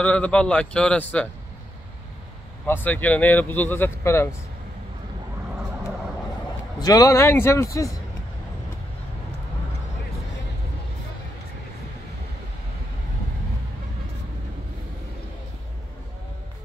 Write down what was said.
Bolalar ko'rasizlar. Massa kelin neri buzilsa zatib beramiz. Jo'lan hangisi yursiz?